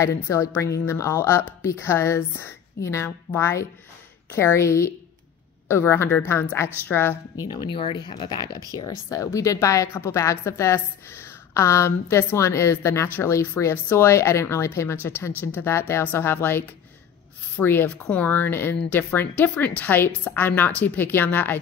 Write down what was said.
I didn't feel like bringing them all up because, you know, why carry over 100 pounds extra, you know, when you already have a bag up here. So we did buy a couple bags of this. This one is the Naturally Free of Soy. I didn't really pay much attention to that. They also have like free of corn and different types. I'm not too picky on that. I